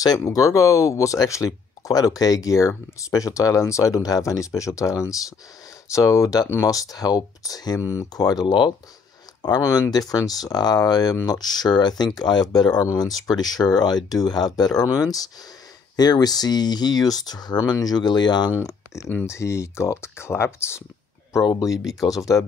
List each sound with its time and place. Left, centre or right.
0.2 s speech: left
7.8 s speech: left
8.2 s speech: left
9.4 s speech: left
12.8 s speech: left
16.0 s speech: left
19.2 s speech: left
22.0 s speech: left